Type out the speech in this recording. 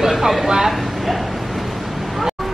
Cobweb.